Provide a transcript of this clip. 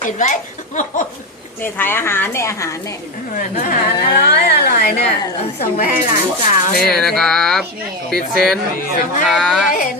เห็นไหม นี่ถ่ายอาหารเนี่ยอาหารเนี่ย อาหารอร่อยอร่อยเนี่ยส่งไปให้หลานสาว นี่นะครับ present สินค้า เห็น